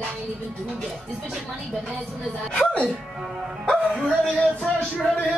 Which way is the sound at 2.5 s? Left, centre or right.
Left.